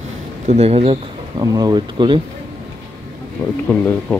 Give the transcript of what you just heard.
তো দেখা যাক, আমরা ওয়েট করি, ওয়েট করলে।